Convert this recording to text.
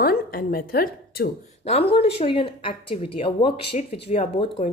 1 and method 2. Now I'm going to show you an activity, a worksheet which we are both going